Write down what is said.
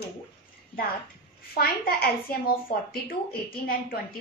That find the LCM of 42, 18 and 20.